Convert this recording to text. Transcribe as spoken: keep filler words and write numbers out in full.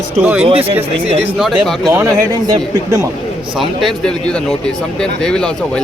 No, in this To go ahead and bring them. case, see, this is not a They've gone ahead and they've See, picked them up. Sometimes they will give the notice, sometimes they will also violate.